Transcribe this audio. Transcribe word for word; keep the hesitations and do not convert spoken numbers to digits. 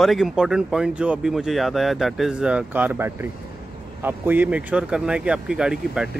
और एक important point जो अभी मुझे याद आया, that is car battery. आपको ये मेक श्योर करना है कि आपकी गाड़ी की बैटरी।